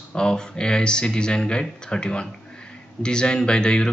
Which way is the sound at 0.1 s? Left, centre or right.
Centre.